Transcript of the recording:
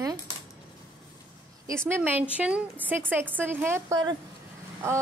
इसमें mention 6XL है, पर।